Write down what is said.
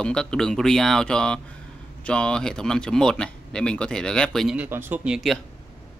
Các đường pre-out cho hệ thống 5.1 này để mình có thể là ghép với những cái con sub như kia.